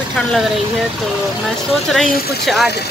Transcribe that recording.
ठंड लग रही है, तो मैं सोच रही हूँ कुछ आज।